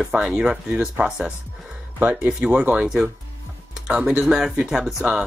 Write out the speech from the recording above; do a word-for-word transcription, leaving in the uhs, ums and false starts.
You're fine. You don't have to do this process. But if you were going to, um, it doesn't matter if your tablet's uh,